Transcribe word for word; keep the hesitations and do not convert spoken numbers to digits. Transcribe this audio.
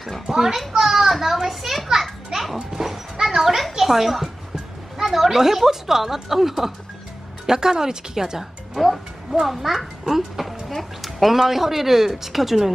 얼음 거 너무 쉬울 것 같은데? 어. 난 얼음 게 과연? 쉬워. 난 얼음 너 해보지도 않았잖아. 약한 허리 지키게 하자. 뭐? 뭐 엄마? 응? 뭔데? 엄마의 허리를 지켜주는.